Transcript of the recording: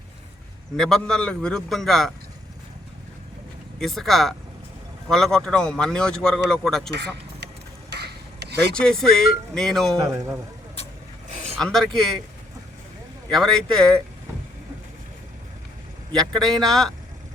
నిబంధనలకు విరుద్ధంగా ఇసుక కొల్లగొట్టడం మన నియోజకవర్గంలో కూడా చూసాం. దయచేసి నేను అందరికీ ఎవరైతే ఎక్కడైనా